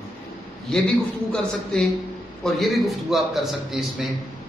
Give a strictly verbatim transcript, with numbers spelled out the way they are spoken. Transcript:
ये भी गुफ्तगू कर सकते हैं और ये भी गुफ्तगू आप कर सकते हैं इसमें।